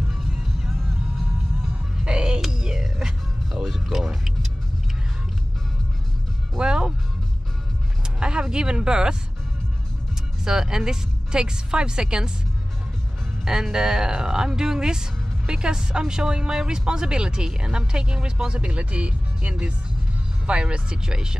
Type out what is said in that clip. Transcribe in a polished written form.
Hey! How is it going? Well, I have given birth, and this takes 5 seconds, and I'm doing this because I'm showing my responsibility and I'm taking responsibility in this virus situation.